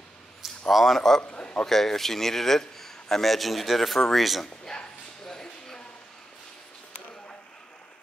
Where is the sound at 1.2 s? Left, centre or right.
Left.